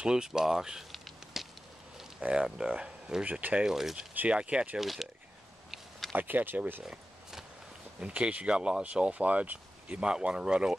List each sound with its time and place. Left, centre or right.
0.0 s speech: centre
0.9 s a sound: centre
2.3 s speech: centre
3.3 s speech: right
3.6 s speech: centre
4.3 s speech: right
4.7 s speech: centre
5.7 s a sound: centre
6.1 s speech: right
6.8 s a sound: centre
8.0 s speech: right
10.0 s speech: centre